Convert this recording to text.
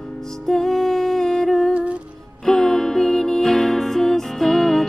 してる。コンビニエンスストア。